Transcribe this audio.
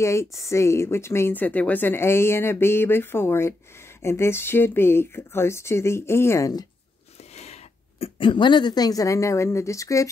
8C, which means that there was an A and a B before it, and this should be close to the end. One of the things that I know in the description